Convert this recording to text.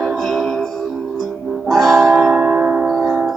(no speech)